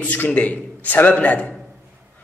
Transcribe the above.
Düzgün deyil. Səbəb nədir?